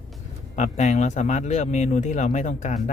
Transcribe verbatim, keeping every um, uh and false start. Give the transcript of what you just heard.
ปรับแต่งเราสามารถเลือกเมนูที่เราไม่ต้องการได้